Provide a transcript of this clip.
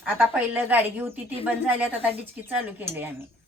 आता पहिलं गाडगी होती ती बंद झाली, आता डिचकी चालू केली आम्ही.